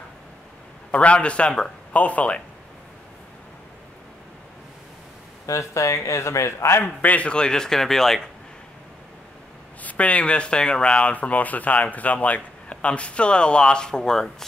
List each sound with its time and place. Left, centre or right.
0.9 s speech: left
5.5 s speech: left
6.8 s speech: left; by 8.2 s centre
9.8 s speech: left; by 14.3 s centre